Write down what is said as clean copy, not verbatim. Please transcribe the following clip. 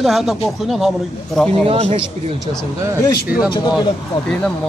Elə hədə qorxu ilə hamını Dünyanın heç bir ölkəsində Heç bir ölkədə belə.